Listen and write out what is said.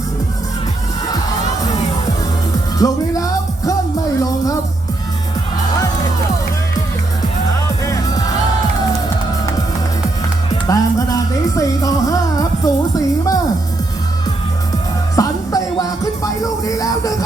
ลงนี้แล้วขึ้นไม่ลงครับ แต้มขนาดนี้4-5ครับสูสีมาก สันติแหวกขึ้นไปลูกนี้แล้วหนึ่ง